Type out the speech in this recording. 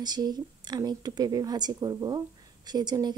আমি একটু পেঁপে ভাজি করব, সেজন্য।